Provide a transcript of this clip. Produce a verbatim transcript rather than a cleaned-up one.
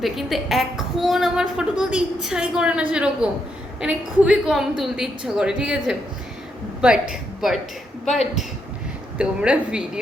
কিন্তু এখন আমার ফটো তুলতে ইচ্ছাই করে না সেরকম, মানে খুবই কম তুলতে ইচ্ছা করে, ঠিক আছে? But but but তোমরা ভিডিও।